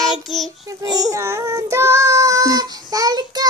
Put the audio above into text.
Let it go.